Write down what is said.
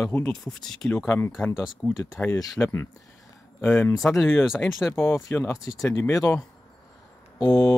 150 Kilogramm kann das gute Teil schleppen. Sattelhöhe ist einstellbar, 84 cm.